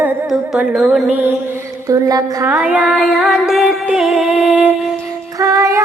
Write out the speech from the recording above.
तूप लोणी तुला खाया देते. खाया.